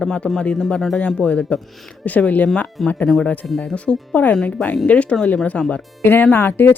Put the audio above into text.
മാത്രം മതി എന്നും പറഞ്ഞുകൊണ്ടാണ് ഞാൻ പോയത് കേട്ടോ. പക്ഷേ വല്യമ്മ മട്ടനും കൂടെ വെച്ചിട്ടുണ്ടായിരുന്നു. സൂപ്പറായിരുന്നു. എനിക്ക് ഭയങ്കര ഇഷ്ടമാണ് വല്യമ്മയുടെ സാമ്പാർ. പിന്നെ ഞാൻ നാട്ടിൽ.